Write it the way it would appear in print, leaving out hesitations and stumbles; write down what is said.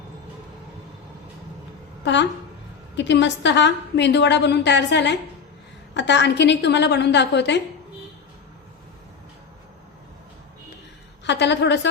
पहा किती मस्त हा मेदूवडा बनवून तयार झालाय. आता आणखीन एक तुम्हाला बनवून दाखवते. हाताला थोडंसं